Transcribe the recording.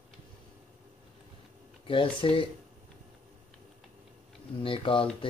कैसे निकालते।